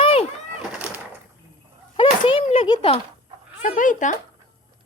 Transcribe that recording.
Ay! Hala, same lagi ta. Sabay ta.